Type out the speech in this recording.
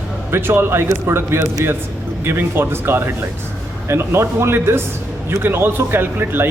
Which all igus product we are giving for this car headlights. And not only this, you can also calculate.